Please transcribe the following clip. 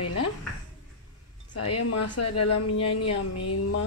Saya masak dalam minyak ni memang.